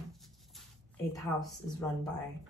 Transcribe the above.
Eighth house is run by